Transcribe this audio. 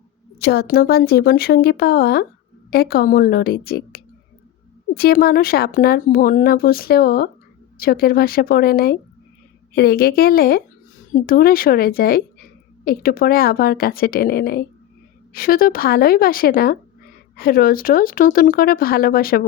যত্নবান জীবনসঙ্গী পাওয়া এক অমূল্য রিজিক। যে মানুষ আপনার মন না বুঝলেও চোখের ভাষা পড়ে নেয়, রেগে গেলে দূরে সরে যায়, একটু পরে আবার কাছে টেনে নেয়। শুধু ভালোই বাসে না, রোজ রোজ নতুন করে ভালোবাসা।